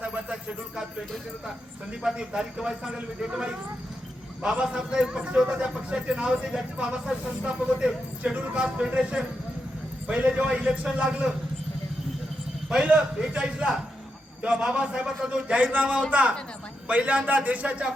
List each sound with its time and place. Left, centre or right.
0.0 s a sound: right
2.1 s a man's voice: centre
12.7 s a man's voice: centre